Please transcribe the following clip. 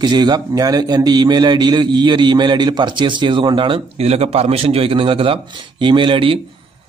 ചെയ്യുക. ഞാൻ എന്റെ ഇമെയിൽ ഐഡിയിൽ ഈ ഒരു ഇമെയിൽ ഐഡിയിൽ പർച്ചേസ് ചെയ്തതുകൊണ്ടാണ് ഇതിലൊക്കെ പെർമിഷൻ ചോദിക്കുന്നത്. നിങ്ങൾക്കിതാ ഇമെയിൽ ID.